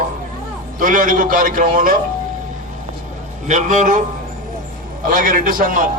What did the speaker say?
తొలి అడుగు కార్యక్రమంలో నెర్నూరు అలాగే రెడ్డి సంఘం.